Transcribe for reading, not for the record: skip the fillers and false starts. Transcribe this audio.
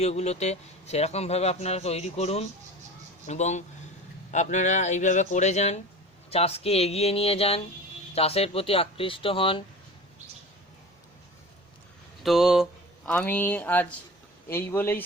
ভিডিওগুলোতে সেরকমভাবে আপনারা তৈরি করুন এবং আপনারা এইভাবে করে যান, চাষকে এগিয়ে নিয়ে যান, চাষের প্রতি আকৃষ্ট হন। তো আমি আজ এই বলেই।